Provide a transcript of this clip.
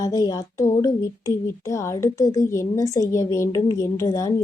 அதை அத்தோடு விட்டுவிட்டு அடுத்தது என்ன செய்ய வேண்டும் என்றுதான்.